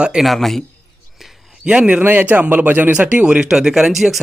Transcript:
येणार नाही. या निर्णयाच्या अंमलबजावणीसाठी वरिष्ठ अधिकाऱ्यांची एक.